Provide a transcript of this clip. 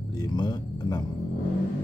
5, 6.